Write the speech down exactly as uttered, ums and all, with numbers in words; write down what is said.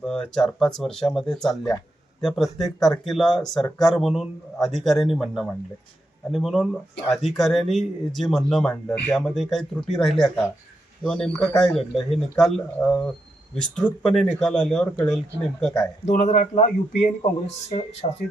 चार पाच वर्षामध्ये चालल्या त्या प्रत्येक तारखेला सरकार म्हणून अधिकाऱ्यांनी म्हणणं मांडले आणि म्हणून अधिकाऱ्यांनी जे म्हणणं मांडलं त्यामध्ये काही त्रुटी राहिल्या का किंवा नेमकं काय घडलं हे निकाल विस्तृतपणे निकाल आल्यावर कळेल की नेमकं काय आहे. दोन हजार आठला युपीए आणि काँग्रेस शासित.